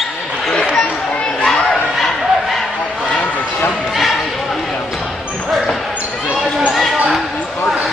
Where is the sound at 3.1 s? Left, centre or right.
Left.